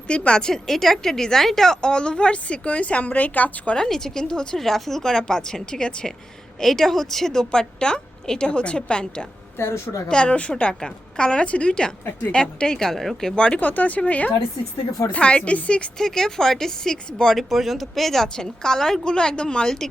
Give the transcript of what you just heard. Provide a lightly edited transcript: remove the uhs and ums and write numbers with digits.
দেখতেই পাচ্ছেন এটা একটা ডিজাইন, এটা all over sequence আমরাই কাজ করা, নিচে কিন্তু হচ্ছে র্যাফেল করা পাচ্ছেন, ঠিক আছে। এইটা হচ্ছে দোপাট্টা, এটা হচ্ছে প্যান্টটা। 1300 টাকা। 1300 টাকা। কালার আছে দুইটা? একটাই। একটাই কালার। ওকে, বডি কত আছে ভাইয়া? 36 থেকে 46। 36 থেকে 46 বডি পর্যন্ত পেয়ে যাচ্ছেন। কালারগুলো একদম মাল্টি।